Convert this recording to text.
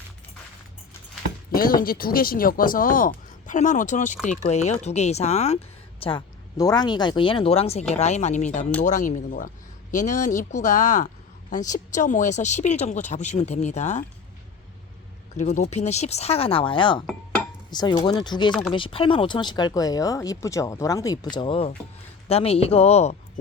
얘도 이제 두 개씩 엮어서 85,000원씩 드릴 거예요. 두 개 이상. 자, 노랑이가 있고 얘는 노랑색이에요. 라임 아닙니다. 노랑입니다. 노랑. 얘는 입구가 한 10.5에서 11 정도 잡으시면 됩니다. 그리고 높이는 14가 나와요. 그래서 요거는 두 개 이상 구매 시 85,000원씩 갈 거예요. 이쁘죠? 노랑도 이쁘죠? 그 다음에 이거.